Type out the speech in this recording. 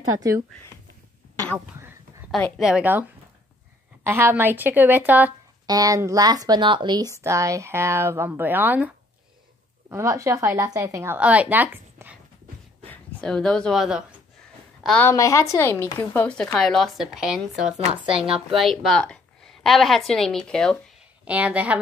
Tattoo. Ow. Alright, there we go. I have my Chikorita, and last but not least, I have Umbreon. I'm not sure if I left anything out. Alright, next. So those are all the... My Hatsune Miku poster kind of lost a pin, so it's not staying upright, but I have a Hatsune Miku, and I have